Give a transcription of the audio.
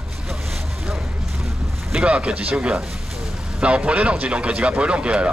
你阁摕一箱起来，若有皮咧弄，尽量摕一个皮弄起来啦。